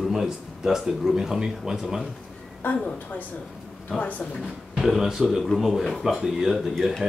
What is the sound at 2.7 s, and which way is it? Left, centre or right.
Speech, left.